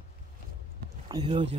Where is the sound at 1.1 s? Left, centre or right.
Centre.